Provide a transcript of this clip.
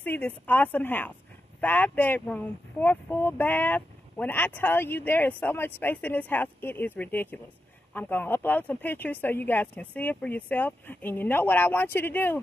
See this awesome house. 5 bedroom, 4 full bath. When I tell you there is so much space in this house, it is ridiculous. I'm going to upload some pictures so you guys can see it for yourself. And you know what I want you to do?